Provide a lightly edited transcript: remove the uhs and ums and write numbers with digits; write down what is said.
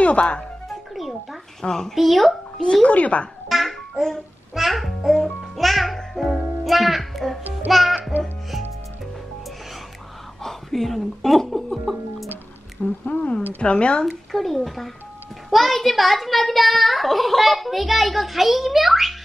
스크류바. 스크류바? 어. 미유? 미유? 스크류바. 나, 응, 나, 응, 나, 응, 나, 응, 나, 응. 왜 이러는 거야? 어머. 그러면 스크류바. 와, 이제 마지막이다. 내가 이거 다 이기면?